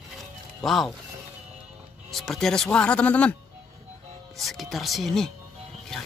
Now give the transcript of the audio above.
Wow, seperti ada suara teman-teman di sekitar sini.